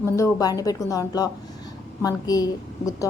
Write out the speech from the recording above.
ముందు బాండి పెట్టుకున్న దాంట్లో మనకి గుత్తి.